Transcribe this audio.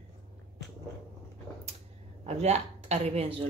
ኣብዚኣ ቀሪበን ዘሎ።